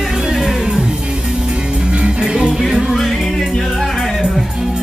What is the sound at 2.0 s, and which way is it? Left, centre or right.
Music, right.